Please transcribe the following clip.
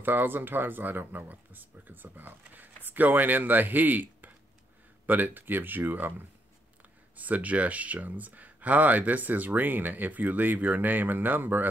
1,000 times. I don't know what this book is about. It's going in the heap, but it gives you suggestions. Hi, this is Rhena. If you leave your name and number,